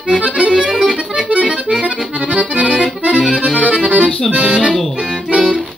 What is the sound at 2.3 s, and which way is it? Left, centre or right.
Accordion, right.